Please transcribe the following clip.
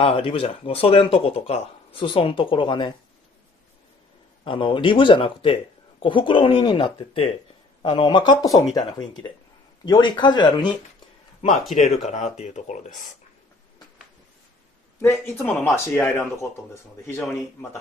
リブじゃない、袖のとことか、裾のところがね、リブじゃなくて、こう袋になってて、まあ、カットソーみたいな雰囲気で、よりカジュアルに、まあ、着れるかなっていうところです。で、いつものまあシーアイランドコットンですので、非常にまた。